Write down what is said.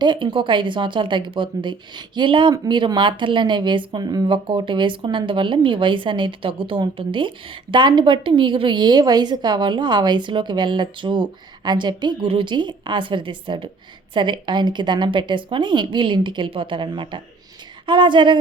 ఇంకొక 5 సంవత్సరాలు తగ్గిపోతుంది. ఇలా మీరు మాత్రలు అనేవి ఒక్కొక్కటి వేసుకున్నందువల్ల మీ వయసు అనేది తగ్గుతూ ఉంటుంది. దాన్ని బట్టి మీరు ఏ వయసు కావాలో ఆ వయసులోకి వెళ్ళొచ్చు అని చెప్పి గురూజీ ఆశీర్వదిస్తాడు. సరే, ఆయనకి దండం పెట్టేసుకొని వీళ్ళ ఇంటికి వెళ్ళిపోతారనమాట. అలా.